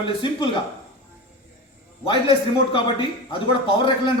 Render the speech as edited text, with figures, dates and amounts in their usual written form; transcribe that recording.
సింపుల్గా wireless remote కాబట్టి అది కూడా పవర్ రెక్లైనర్.